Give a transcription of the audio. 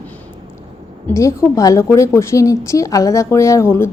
দিয়ে খুব ভালো করে কষিয়ে নিচ্ছি। আলাদা করে আর হলুদ।